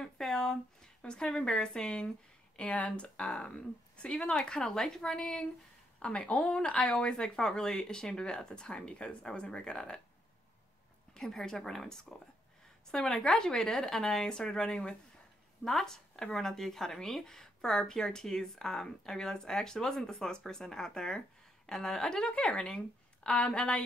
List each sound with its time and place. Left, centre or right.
0.0 s speech: centre
2.5 s speech: left
11.1 s speech: centre